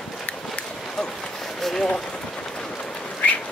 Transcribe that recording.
Oh, jongen.